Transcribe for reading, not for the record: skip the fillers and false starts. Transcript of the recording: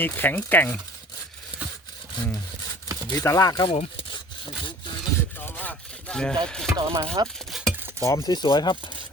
แข็งแกร่ง มีแต่รากครับผม เนี่ย ติดต่อมาครับ ฟอร์มสวยๆครับ